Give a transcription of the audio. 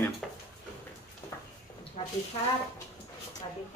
สวัสดีครับ สวัสดี